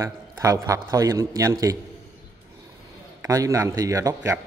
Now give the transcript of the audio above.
thờ Phật thôi nha anh chị. Ở dưới nền thì lót gạch.